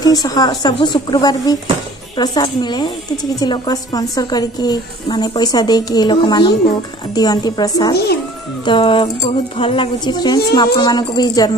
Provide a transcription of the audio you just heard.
ସବୁ ଶୁକ୍ରବାର ବି ପ୍ରସାଦ ମିଳେ। କିଛି କିଛି ଲୋକ ସ୍ପନ୍ସର କରିକି, ମାନେ ପଇସା ଦେଇକି ଲୋକମାନଙ୍କୁ ଦିଅନ୍ତି ପ୍ରସାଦ। ତ ବହୁତ ଭଲ ଲାଗୁଛି ଫ୍ରେଣ୍ଡସ୍। ମୁଁ ଆପଣମାନଙ୍କୁ ବି।